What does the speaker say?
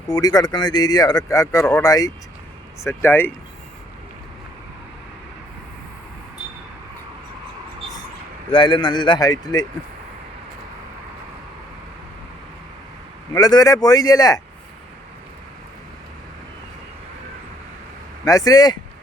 കൂടി കിടക്കുന്ന രീതി അവരൊക്കെ റോഡായി സെറ്റായി. ഏതായാലും നല്ല ഹൈറ്റിൽ. നിങ്ങളിതുവരെ പോയില്ലേ മേസ്ത്രി?